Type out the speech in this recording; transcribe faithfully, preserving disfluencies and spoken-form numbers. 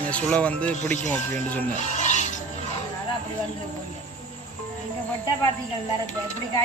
சுளை வந்து பிடிக்கும் அப்படின்னு சொன்னேன். அதனால அப்படி வந்துருக்கோங்க. நீங்கள் வெட்ட பார்த்தீங்க மரத்தை எப்படி.